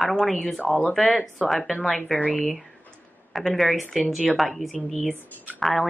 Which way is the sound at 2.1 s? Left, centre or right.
Left.